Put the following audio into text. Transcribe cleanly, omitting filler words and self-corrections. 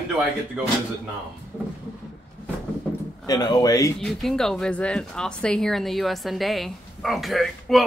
When do I get to go visit Nam? In 08? You can go visit. I'll stay here in the US and A. Okay. Well,